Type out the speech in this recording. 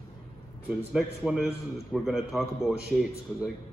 So this next one is we're going to talk about shapes, because like